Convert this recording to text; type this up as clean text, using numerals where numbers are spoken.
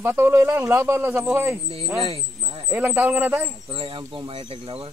Patuloy lang, laban lang sa buhay. Hinay, hinay. Ilang taon ka na, tay? Tuloy ampong maitaglawas.